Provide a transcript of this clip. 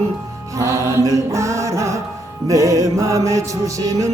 하늘나라 내 맘에 주시는.